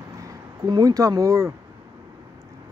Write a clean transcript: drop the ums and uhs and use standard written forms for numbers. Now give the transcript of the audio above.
Com muito amor.